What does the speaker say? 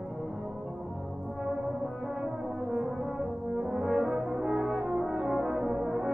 (no speech)